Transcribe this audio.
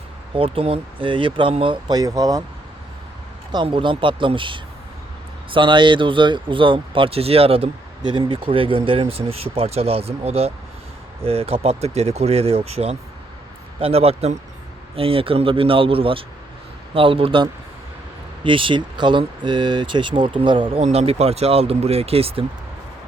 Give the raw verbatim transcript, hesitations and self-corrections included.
Hortumun e, yıpranma payı falan tam buradan patlamış. Sanayiye de uza- uzağım. Parçacıyı aradım. Dedim bir kurye gönderir misiniz? Şu parça lazım. O da e, kapattık dedi. Kurye de yok şu an. Ben de baktım, en yakınımda bir nalbur var. Nalburdan yeşil kalın e, çeşme hortumlar var. Ondan bir parça aldım, buraya kestim.